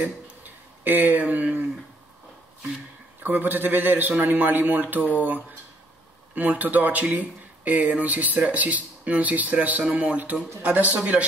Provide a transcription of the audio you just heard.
E come potete vedere sono animali molto, molto docili e non si stressano molto. Adesso vi lascio.